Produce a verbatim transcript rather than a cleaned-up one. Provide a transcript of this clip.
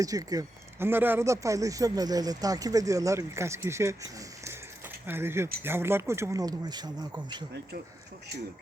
Çekiyorum. Onları arada paylaşıyorum böyle öyle. Takip ediyorlar birkaç kişi. Paylaşıyorum. Yavrular kocaman oldu maşallah komşu. Ben çok çok seviyorum.